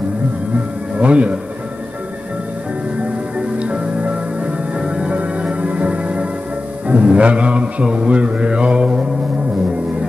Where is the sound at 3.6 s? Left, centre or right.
Right.